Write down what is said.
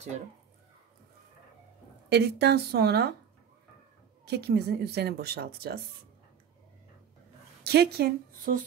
Eridikten sonra kekimizin üzerine boşaltacağız. Kekin sos.